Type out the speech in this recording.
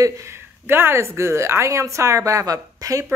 God is good. I am tired, but I have a paper.